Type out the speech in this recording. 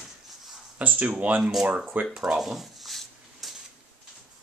Let's do one more quick problem.